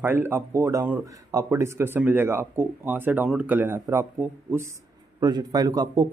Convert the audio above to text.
File आपको download, आपको description मिल जाएगा, आपको वहाँ से डाउनलोड कर लेना है। फिर आपको उस प्रोजेक्ट फाइल को आपको।